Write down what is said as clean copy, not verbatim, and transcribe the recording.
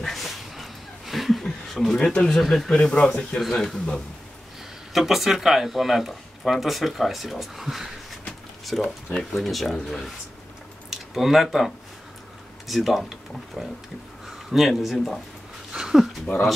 Що ну? Віталь вже, блядь, перебрався хер знає куди. То посверкає планета. Планета сверкає, серйозно. Серйозно. А як планета називається? Планета Зідан, тупо. Понятно. Ні, не Зідан. Баран.